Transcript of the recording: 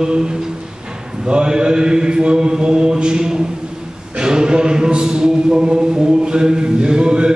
Daj da i mi Tvojom pomoću odvažno stupamo putem njegove.